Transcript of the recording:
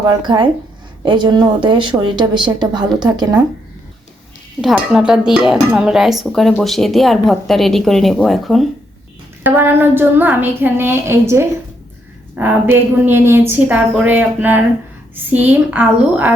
খাবার খায়, এই জন্য ওদের শরীরটা বেশি একটা ভালো থাকে না। ঢাকনাটা দিয়ে এখন আমি রাইস কুকারে বসিয়ে দিই আর ভর্তা রেডি করে নেব। এখন বানানোর জন্য আমি এখানে এই যে বেগুন নিয়ে নিয়েছি, তারপরে আপনার সিম, আলু আর